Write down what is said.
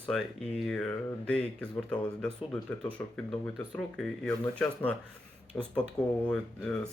І деякі звертались до суду для того, щоб відновити строки, і одночасно успадковували.